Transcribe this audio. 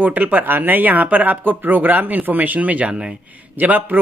Portal पर आना है। यहाँ पर आपको प्रोग्राम इन्फॉर्मेशन में जाना है। जब आप